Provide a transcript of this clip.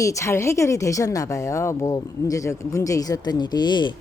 잘 해결이 되셨나 봐요. 뭐 문제 있었던 일이.